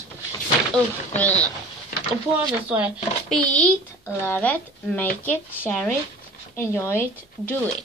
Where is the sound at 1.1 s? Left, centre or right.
Centre.